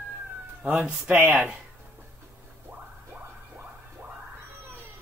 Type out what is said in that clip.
I'm spared.